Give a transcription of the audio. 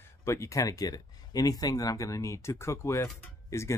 But you kind of get it. Anything that I'm going to need to cook with is going